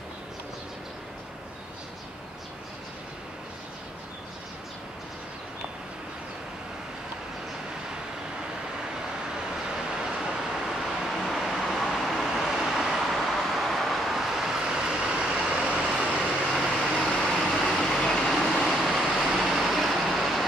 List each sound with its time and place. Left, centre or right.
10.2 s vehicle: centre
17.2 s vehicle: centre